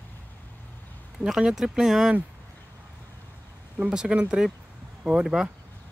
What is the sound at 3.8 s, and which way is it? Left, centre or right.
Speech, centre.